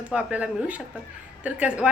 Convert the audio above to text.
आपल्याला मिळू शकतात. तर.